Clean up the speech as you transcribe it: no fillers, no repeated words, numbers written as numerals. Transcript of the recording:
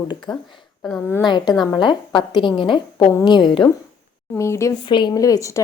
കൊടുക്കുക. അപ്പോൾ നന്നായിട്ട് നമ്മളെ പത്തിരി ഇങ്ങനെ പൊങ്ങി വരും. മീഡിയം ഫ്ലെയിമിൽ വെച്ചിട്ടാണ്.